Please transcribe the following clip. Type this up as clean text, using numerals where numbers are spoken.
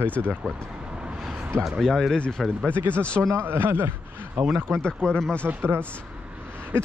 Ahí se te das cuenta. Claro, ya eres diferente. Parece que esa zona, a unas cuantas cuadras más atrás.